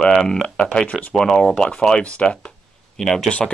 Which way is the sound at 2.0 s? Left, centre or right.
Left.